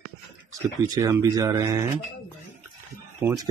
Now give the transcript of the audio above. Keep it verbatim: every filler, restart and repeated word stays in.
उसके पीछे हम भी जा रहे हैं। पहुंच।